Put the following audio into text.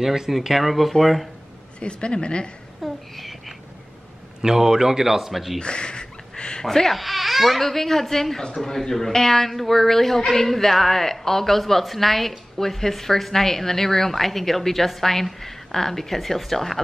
You never seen the camera before? See, it's been a minute. No, don't get all smudgy. So yeah, we're moving Hudson. Let's go back to your room. And we're really hoping that all goes well tonight with his first night in the new room. I think it'll be just fine because he'll still have